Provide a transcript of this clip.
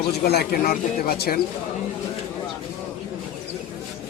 সবুজ গলা একটি নর দেখতে পাচ্ছেন।